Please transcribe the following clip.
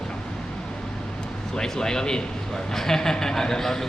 สวยๆครับพี่ สวยครับเดี๋ยวเราดู